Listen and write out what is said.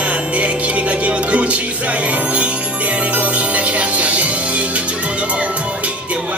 んで君が言う口さえ聞いてれもしなかったね。いくつもの思い出は。